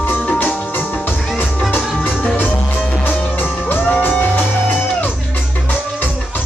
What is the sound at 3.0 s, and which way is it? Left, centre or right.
Music, left.